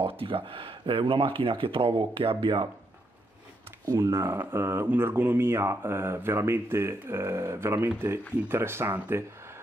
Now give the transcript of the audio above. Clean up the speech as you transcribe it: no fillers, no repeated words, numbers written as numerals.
Ottica. Una macchina che trovo che abbia un'ergonomia veramente, veramente interessante.